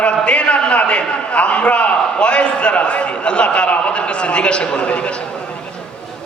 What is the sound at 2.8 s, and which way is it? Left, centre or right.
A man's voice, left.